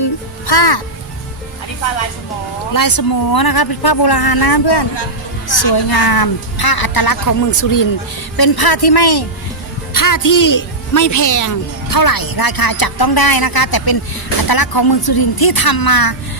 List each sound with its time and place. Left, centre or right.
0.0 s music: left
2.7 s a woman's voice: left
8.4 s a woman's voice: left
9.9 s a woman's voice: left